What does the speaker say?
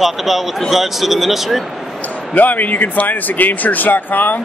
Talk about with regards to the ministry? No, I mean, you can find us at gamechurch.com.